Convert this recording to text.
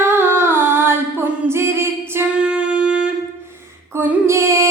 പുഞ്ചിരിച്ചും കുഞ്ഞേ.